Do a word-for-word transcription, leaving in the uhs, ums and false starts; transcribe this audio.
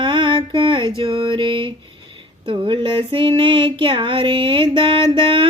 રાખજો રે. તુલસીને ક્યારે દાદા.